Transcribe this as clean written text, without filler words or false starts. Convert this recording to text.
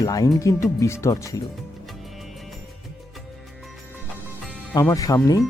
Line কিন্তু বিস্তর ছিল। আমার সামনেই